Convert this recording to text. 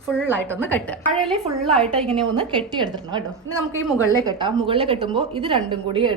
ഫുള്ളായിട്ടൊന്ന് കെട്ടുക. താഴെ ഫുള്ളായിട്ട് ഇങ്ങനെ ഒന്ന് കെട്ടിയെടുത്തിട്ടുണ്ട് കേട്ടോ. ഇനി നമുക്ക് ഈ മുകളിലേക്ക് കെട്ടാം. മുകളിലേക്ക് കെട്ടുമ്പോൾ ഇത് രണ്ടും കൂടി.